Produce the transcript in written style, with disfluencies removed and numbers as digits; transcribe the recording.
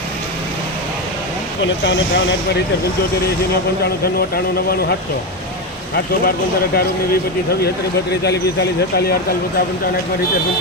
57, 58, 8 70, 75, 80, 90, 95, 96, 98, 99, 700, 812, 15, 18, 19, 20, 25, 26, 37, 32, 40, 45, 46, 48, 50, 55, 8 70.